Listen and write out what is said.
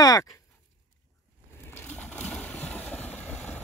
Так.